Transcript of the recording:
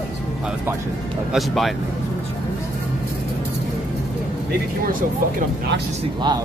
All right, let's buy shit. Let's just buy it. Maybe if you weren't so fucking obnoxiously loud.